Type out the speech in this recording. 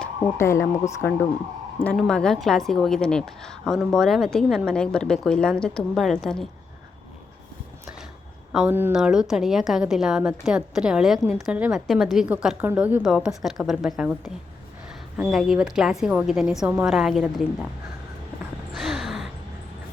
ಊಟ ಎಲ್ಲ ಮುಗಿಸ್ಕೊಂಡು ನನ್ನ ಮಗ ಕ್ಲಾಸಿಗೆ ಹೋಗಿದ್ದಾನೆ. ಅವನು ಬರೋ ಹೊತ್ತಿಗೆ ನಾನು ಮನೆಗೆ ಬರಬೇಕು, ಇಲ್ಲಾಂದರೆ ತುಂಬ ಅಳ್ತಾನೆ. ಅವನ ಅಳು ತಡೆಯೋಕ್ಕಾಗೋದಿಲ್ಲ. ಮತ್ತೆ ಹತ್ತಿರ ಅಳೆಯೋಕೆ ನಿಂತ್ಕೊಂಡ್ರೆ ಮತ್ತೆ ಮದ್ವೆಗೆ ಕರ್ಕೊಂಡೋಗಿ ವಾಪಸ್ ಕರ್ಕೊಬರ್ಬೇಕಾಗುತ್ತೆ. ಹಾಗಾಗಿ ಇವತ್ತು ಕ್ಲಾಸಿಗೆ ಹೋಗಿದ್ದಾನೆ, ಸೋಮವಾರ ಆಗಿರೋದ್ರಿಂದ.